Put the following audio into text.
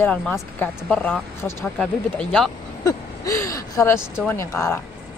دايرة الماسك، قعدت برا، خرجت هكا بالبدعيه، خرجت واني نقارع.